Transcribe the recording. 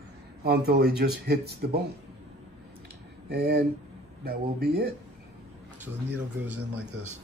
until it just hits the bone. And that will be it. So the needle goes in like this.